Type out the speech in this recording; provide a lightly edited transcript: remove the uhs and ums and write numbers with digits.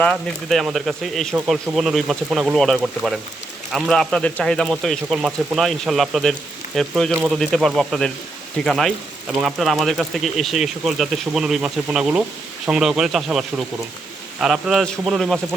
নির্দ্বিধায় আমাদের কাছে এই সকল সুবর্ণ রুই মাছের পোনাগুলো অর্ডার করতে পারেন। আমরা আপনাদের চাহিদা মতো এই সকল মাছের পোনা ইনশাল্লাহ আপনাদের এর প্রয়োজন মতো দিতে পারবো আপনাদের ঠিকানায়, এবং আপনারা আমাদের কাছ থেকে এসে এই সকল জাতের সুবর্ণ রুই মাছের পোনাগুলো সংগ্রহ করে চাষাবাদ শুরু করুন। আর আপনারা সুবর্ণ রুই মাছের পোনা